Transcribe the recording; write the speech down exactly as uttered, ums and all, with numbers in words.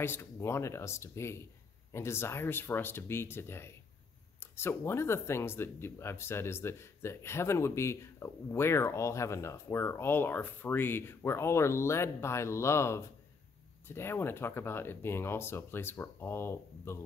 Wanted us to be and desires for us to be today. So one of the things that I've said is that, that heaven would be where all have enough, where all are free, where all are led by love. Today I want to talk about it being also a place where all belong.